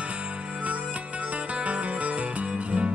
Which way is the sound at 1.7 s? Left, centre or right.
Right.